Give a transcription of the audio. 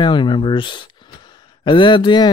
Family members. And then at the